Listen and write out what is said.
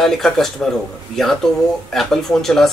लिखा कस्टमर होगा, या तो वो एप्पल फ़ोन चला।